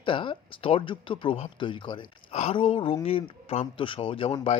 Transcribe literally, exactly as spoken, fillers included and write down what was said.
একটা স্তরযুক্ত প্রভাব তৈরি করে, আরও রঙিন প্রান্ত সহ, যেমন।